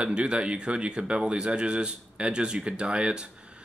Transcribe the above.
And do that, you could bevel these edges, you could dye it.